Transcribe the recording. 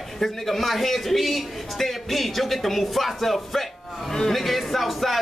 Cause nigga, my hand speed, stampede, you'll get the Mufasa effect. Nigga, it's outside.